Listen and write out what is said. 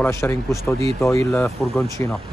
Lasciare incustodito il furgoncino.